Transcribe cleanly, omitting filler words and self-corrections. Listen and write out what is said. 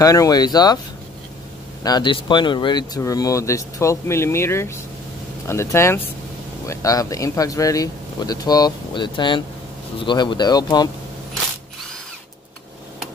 Counterweight is off. Now at this point we're ready to remove this 12 millimeters on the 10s. I have the impacts ready with the 12, with the 10. So let's go ahead with the oil pump.